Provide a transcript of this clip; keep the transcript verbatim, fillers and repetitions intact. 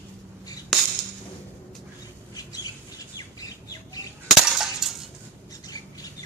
(no speech)